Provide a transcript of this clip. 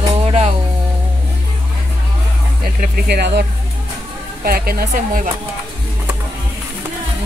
O el refrigerador para que no se mueva.